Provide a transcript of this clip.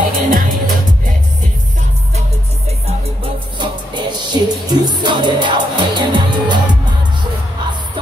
And I ain't looked back since. I started to say sorry, but fuck that shit. You started out hating, now you love my drip. I